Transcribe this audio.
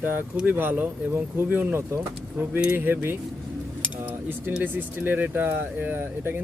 এটা খুবই ভালো এবং খুবই উন্নত, খুবই হেভি স্টেনলেস স্টিলের। এটা।